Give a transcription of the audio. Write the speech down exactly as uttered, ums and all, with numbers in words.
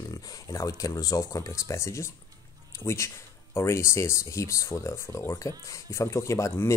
and, and how it can resolve complex passages, which already says heaps for the for the Orca. If I'm talking about